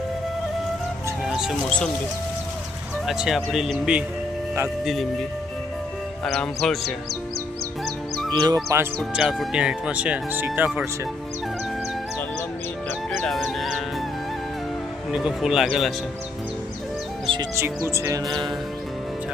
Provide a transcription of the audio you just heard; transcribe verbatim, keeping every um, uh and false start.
આ છે મોસંબી, આ છે આપણી લીંબી, કાગદી લીંબી. આ રામફળ છે, જોઈ શકો પાંચ ફૂટ ચાર ફૂટની હાઇટમાં છે. સીતાફળ છે, કલમ બી ગ્રાફ્ટેડ આવે ને એની પણ ફૂલ લાગેલા છે. પછી ચીકુ છે અને.